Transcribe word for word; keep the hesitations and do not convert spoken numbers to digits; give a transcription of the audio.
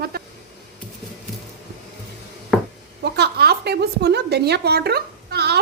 ఒక half table spoon ధనియా powder.